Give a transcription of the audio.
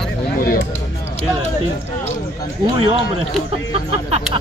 Ahí murió. Qué destino. Uy, hombre.